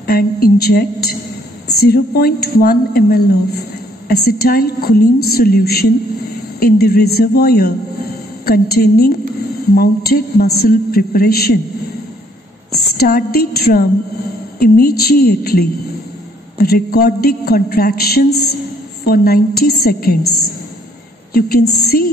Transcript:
And inject 0.1 ml of acetylcholine solution in the reservoir containing mounted muscle preparation. Start the drum immediately. Record the contractions for 90 seconds. You can see.